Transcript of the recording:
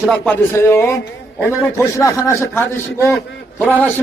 도시락 받으세요. 오늘은 도시락 하나씩 받으시고 돌아가시면.